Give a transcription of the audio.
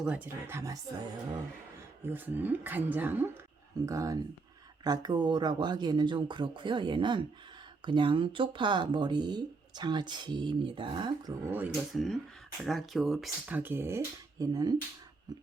두 가지를 담았어요. 이것은 간장, 그러니까 락교라고 하기에는 좀 그렇고요. 얘는 그냥 쪽파 머리 장아찌입니다. 그리고 이것은 락교 비슷하게 얘는